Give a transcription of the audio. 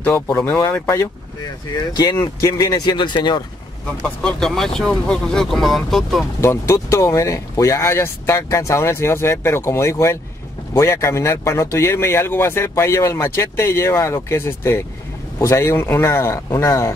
Todo por lo mismo, ¿verdad, mi payo? Sí, así es. ¿Quién viene siendo el señor? Don Pascual Camacho, mejor conocido como Don Tuto. Don Tuto, mire, pues ya está cansado el señor, se ve, pero como dijo él, voy a caminar para no tullirme y algo va a hacer, para ahí lleva el machete, lleva lo que es pues ahí una